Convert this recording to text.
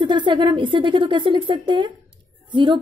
इसी तरह से अगर हम इसे देखें तो कैसे लिख सकते हैं, 0.